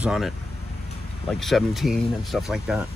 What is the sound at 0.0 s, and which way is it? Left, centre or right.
Speech, centre.